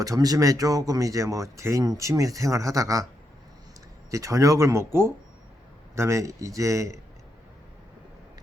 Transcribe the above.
점심에 조금 이제 뭐 개인 취미 생활 하다가 이제 저녁을 먹고 그다음에 이제.